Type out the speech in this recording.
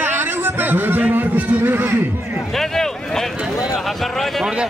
दो दो बार कुश्ती नहीं होगी।